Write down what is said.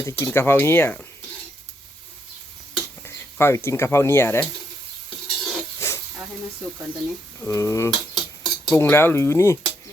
จะกินกะเพราเหี้ย ค่อยไปกินกะเพราเนี่ยเด้ เอาให้มันสุกก่อนตอนนี้ ปรุงแล้วหรือนี่?